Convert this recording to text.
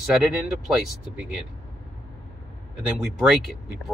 Set it into place at the beginning. And then we break it. We